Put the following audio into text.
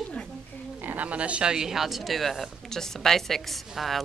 And I'm going to show you how to do just the basics.